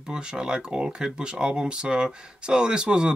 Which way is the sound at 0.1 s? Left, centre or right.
Centre.